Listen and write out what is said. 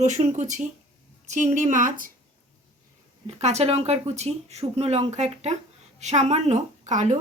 রসুন কুচি, চিংড়ি মাছ, কাঁচা লঙ্কার কুচি, শুকনো লঙ্কা একটা, সামান্য কালো।